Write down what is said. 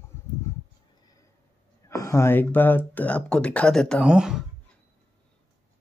हाँ, एक बात आपको दिखा देता हूँ।